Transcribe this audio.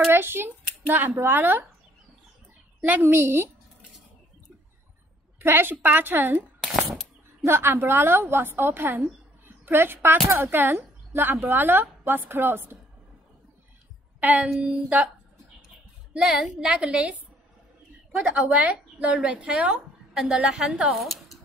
Operation the umbrella, like me, press button, the umbrella was open. Press button again, the umbrella was closed. And then like this, put away the retail and the handle.